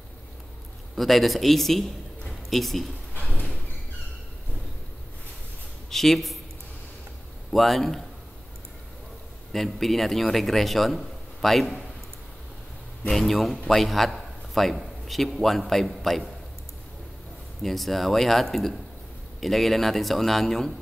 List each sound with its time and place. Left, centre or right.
0.9 s a man's voice: centre
3.2 s a sound: left
5.9 s speech: centre
7.5 s a man's voice: centre
9.5 s a man's voice: centre
13.1 s a man's voice: centre
17.6 s a man's voice: centre